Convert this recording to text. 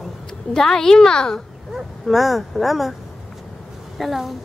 די, אמא! מה? למה? שלום.